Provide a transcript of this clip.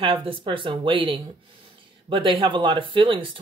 Have this person waiting, but they have a lot of feelings.